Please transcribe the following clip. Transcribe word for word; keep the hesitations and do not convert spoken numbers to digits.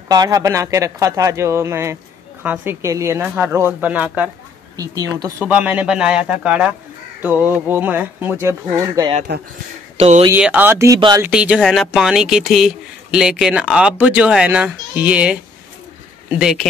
काढ़ा बना के रखा था जो मैं खांसी के लिए ना हर रोज़ बनाकर पीती हूँ। तो सुबह मैंने बनाया था काढ़ा, तो वो मैं मुझे भूल गया था। तो ये आधी बाल्टी जो है ना पानी की थी, लेकिन अब जो है ना ये देखें।